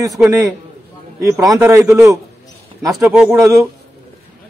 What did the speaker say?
తీసుకుని ఈ ప్రాంత రైతులు నష్టపోకూడదు.